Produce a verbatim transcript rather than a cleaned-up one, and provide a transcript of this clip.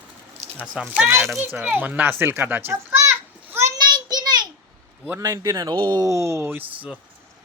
असं आमच्या मॅडमचं म्हणणं असेल कदाचित. पप्पा, one ninety nine. One ninety nine. O is.